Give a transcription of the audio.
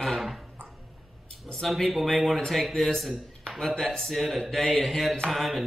Some people may want to take this and let that sit a day ahead of time and